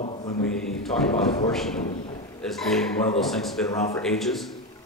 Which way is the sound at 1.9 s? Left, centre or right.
Left.